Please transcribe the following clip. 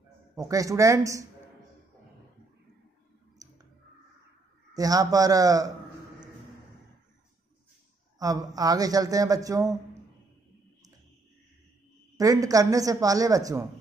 Okay students, तो यहाँ पर अब आगे चलते हैं बच्चों। प्रिंट करने से पहले बच्चों।